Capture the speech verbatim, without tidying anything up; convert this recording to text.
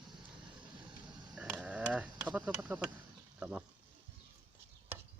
Ee, kapat kapat kapat. Tamam.